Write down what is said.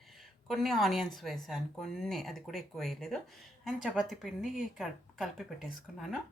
కొన్ని ఆనియన్స్ వేసాను, కొన్ని, అది కూడా ఎక్కువ వేయలేదు. అండ్ చపాతీ పిండి కలిపి పెట్టేసుకున్నాను.